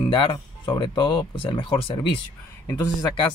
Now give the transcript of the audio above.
Brindar sobre todo pues el mejor servicio. Entonces acá.